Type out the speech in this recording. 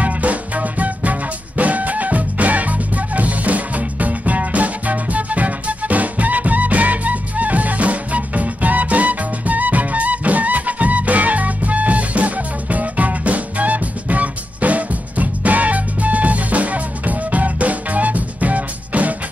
(no speech)